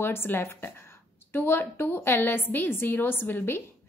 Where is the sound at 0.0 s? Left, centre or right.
Left.